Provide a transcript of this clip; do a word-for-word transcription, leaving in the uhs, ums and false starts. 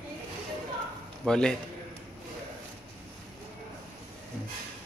Boleh.